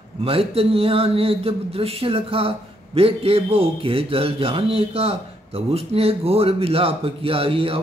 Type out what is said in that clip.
मैतनिया ने जब दृश्य लखा बेटे बहू के जल जाने का, तब उसने घोर विलाप किया। ये।